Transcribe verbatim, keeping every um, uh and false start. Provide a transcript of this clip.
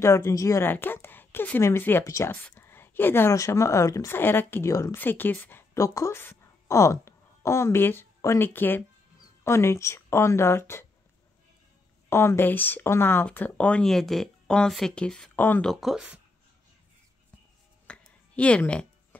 Dördüncüyü örerken kesimimizi yapacağız. yedi haroşamı ördüm. Sayarak gidiyorum. sekiz, dokuz, on, on bir, on iki, on üç, on dört, on beş, on altı, on yedi, on sekiz, on dokuz, yirmi.